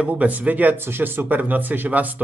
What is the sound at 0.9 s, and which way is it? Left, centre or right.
Speech, right.